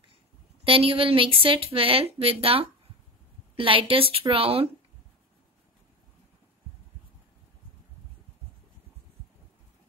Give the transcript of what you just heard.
Then you will mix it well with the lightest brown.